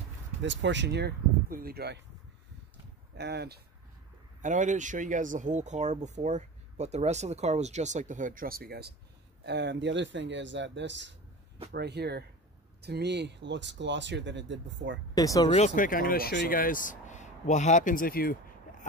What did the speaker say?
This portion here, completely dry. And I know I didn't show you guys the whole car before, but the rest of the car was just like the hood, trust me guys. And the other thing is that this right here, to me, looks glossier than it did before. Okay, so real quick, I'm gonna show you guys what happens if you